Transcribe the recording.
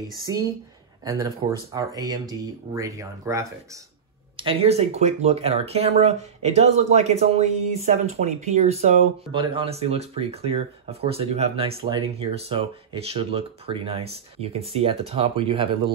And then of course our AMD Radeon graphics. And here's a quick look at our camera. It does look like it's only 720p or so, but it honestly looks pretty clear. Of course, I do have nice lighting here, so it should look pretty nice. You can see at the top, we do have a little